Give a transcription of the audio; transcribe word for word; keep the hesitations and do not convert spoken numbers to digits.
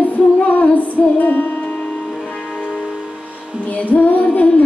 Frumoase, mi-e dor de.